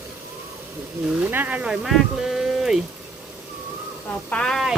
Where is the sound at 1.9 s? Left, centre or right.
Centre.